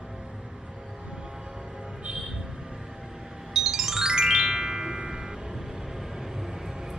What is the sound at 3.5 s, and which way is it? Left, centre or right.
Music, centre.